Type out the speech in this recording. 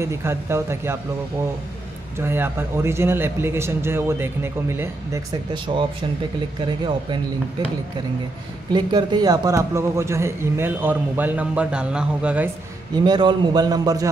दिखा देता हूँ ताकि आप लोगों को जो है यहाँ पर ओरिजिनल एप्लीकेशन जो है वो देखने को मिले। देख सकते हैं शो ऑप्शन पे क्लिक करेंगे, ओपन लिंक पे क्लिक करेंगे। क्लिक करते ही यहाँ पर आप लोगों को जो है ईमेल और मोबाइल नंबर डालना होगा गाइस। ईमेल और मोबाइल नंबर जो